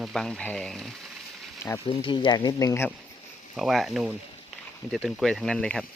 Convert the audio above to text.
บางแผง หาพื้นที่ยากนิดนึงครับ เพราะว่านู่น มีแต่ต้นกล้วยทั้งนั้นเลยครับ